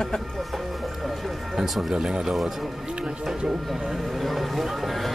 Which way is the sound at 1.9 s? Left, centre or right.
Right.